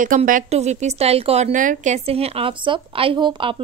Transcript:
Welcome back to VP style corner. कैसे हैं आप सब? I hope आप